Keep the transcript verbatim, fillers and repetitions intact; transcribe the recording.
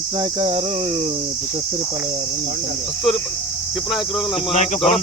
ನಾಯಕ ಯಾರು, ಕಸ್ತೂರಿ ಪಾಲ ಯಾರು ನಿಮ್ಮ ತಂದೆ? ಕಸ್ತೂರಿ ತಿಪ್ಪನಾಯಕರು ನಮ್ಮ.